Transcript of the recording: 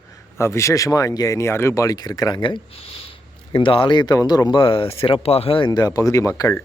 விசேஷமாக இங்கே இனி அருள் பாலிக்க இருக்கிறாங்க. இந்த ஆலயத்தை வந்து ரொம்ப சிறப்பாக இந்த பகுதி மக்கள்.